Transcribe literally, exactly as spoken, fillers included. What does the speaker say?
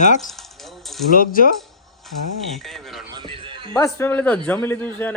Vlog જો. હા, બસ family, તો જમી લીધું છે.